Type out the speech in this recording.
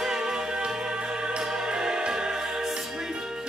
Sweet.